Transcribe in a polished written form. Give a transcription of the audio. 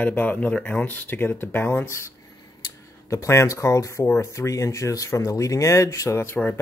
About another ounce to get it to balance. The plans called for 3 inches from the leading edge, so that's where I